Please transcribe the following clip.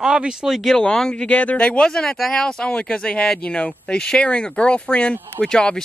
Obviously get along together. They wasn't at the house only because they had, you know, they sharing a girlfriend, which obviously